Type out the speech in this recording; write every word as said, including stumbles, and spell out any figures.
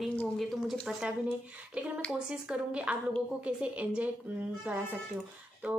होंगे तो मुझे पता भी नहीं, लेकिन मैं कोशिश करूँगी आप लोगों को कैसे एंजॉय करा सकती हूँ। तो।